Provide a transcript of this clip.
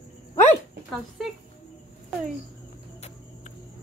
Ay! Talsik! Ay.